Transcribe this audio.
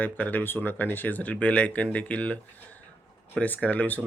करायला विसरू नका आणि शेजारील बेल आयकन देखील प्रेस करायला विसरू.